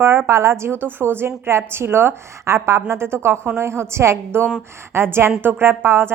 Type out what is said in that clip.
করার পালা, যেহেতু ফ্রোজেন ক্র্যাব ছিল আর পাবনাতে তো কখনোই হচ্ছে একদম জ্যান্ত ক্র্যাব পাওয়া যায়।